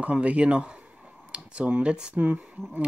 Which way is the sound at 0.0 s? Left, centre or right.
Right.